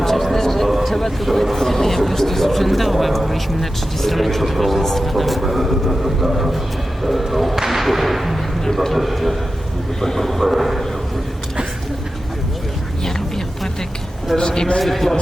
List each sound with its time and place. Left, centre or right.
0.0 s a sound: centre
0.7 s speech: centre
7.0 s music: centre
7.6 s whip: centre
8.6 s speech: centre
10.5 s speech: centre
13.1 s a sound: centre
14.3 s a man's voice: left
14.8 s speech: centre